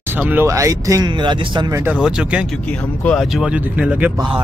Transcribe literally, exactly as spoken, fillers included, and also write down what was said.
हम लोग I think Rajasthan में एंटर हो चुके हैं, क्योंकि हमको आजू बाजू दिखने लगे पहाड़।